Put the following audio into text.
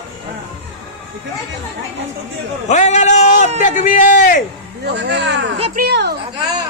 হয়ে গেল অর্ধেক বিয়ে। প্রিয়।